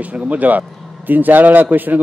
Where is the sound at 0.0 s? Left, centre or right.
Right.